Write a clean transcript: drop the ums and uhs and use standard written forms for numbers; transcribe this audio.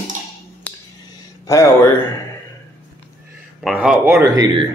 Power my hot water heater.